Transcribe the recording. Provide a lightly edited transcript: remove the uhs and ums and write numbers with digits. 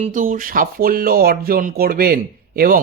কিন্তু সাফল্য অর্জন করবেন এবং।